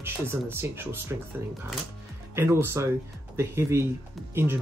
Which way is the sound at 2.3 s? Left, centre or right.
Centre.